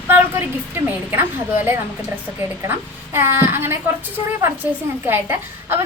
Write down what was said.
അപ്പോൾ അവൾക്കൊരു ഗിഫ്റ്റ് മേടിക്കണം, അതുപോലെ നമുക്ക് ഡ്രസ്സൊക്കെ എടുക്കണം, അങ്ങനെ കുറച്ച് ചെറിയ പർച്ചേസിംഗ് ഒക്കെ ആയിട്ട്. അപ്പോൾ